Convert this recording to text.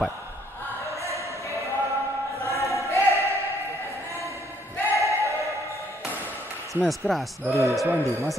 Smash keras dari Suwandi, masih.